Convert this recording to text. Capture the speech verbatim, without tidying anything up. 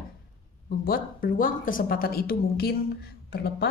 Membuat peluang kesempatan itu mungkin terlepas.